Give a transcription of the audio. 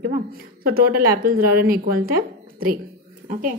ஓகேவா? So total apples rotten equal to 3. Okay.